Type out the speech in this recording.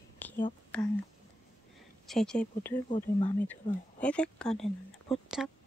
귀엽다. 재질 보들보들 마음에 들어요. 회색깔은 포착.